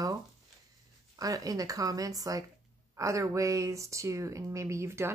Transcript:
In the comments, like other ways to, and maybe you've done